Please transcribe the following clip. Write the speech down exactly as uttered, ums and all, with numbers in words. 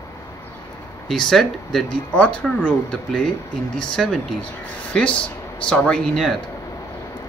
He said that the author wrote the play in the seventies. في السبعينات.